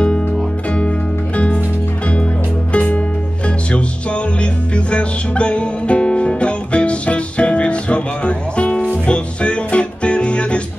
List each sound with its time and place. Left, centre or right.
0.7 s music: left
2.7 s music: left